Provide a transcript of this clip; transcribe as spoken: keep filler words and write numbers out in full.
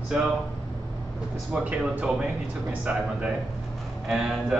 So this is what Caleb told me. He took me aside one day, and uh,